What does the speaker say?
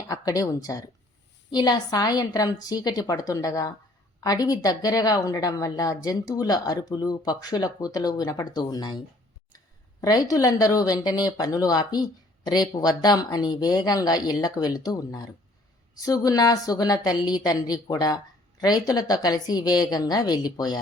అక్కడే ఉంచారు. ఇలా సాయంత్రం చీకటి పడుతుండగా అడవి దగ్గరగా ఉండడం వల్ల జంతువుల అరుపులు, పక్షుల కూతలు వినపడుతూ ఉన్నాయి. రైతులందరూ వెంటనే పనులు ఆపి రేపు వద్దాం అని వేగంగా ఇళ్లకు వెళుతూ ఉన్నారు. సుగుణ, సుగుణ తల్లి తండ్రి కూడా రైతులతో కలిసి వేగంగా వెళ్ళిపోయారు.